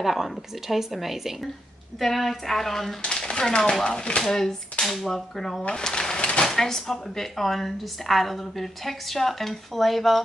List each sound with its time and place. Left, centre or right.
0.0 s a woman's voice: centre
2.0 s speech: centre
3.0 s speech: left
4.3 s speech: centre
5.8 s pigeon: left
6.5 s speech: centre